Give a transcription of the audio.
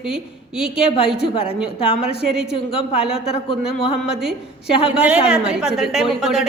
EK Baiju പറഞ്ഞു. താമരശ്ശേരി ചുങ്കം പാലോത്തറക്കുന്ന് മുഹമ്മദ് ഷഹബാസ് ആണ് മരിച്ചത്. കോഴിക്കോട്.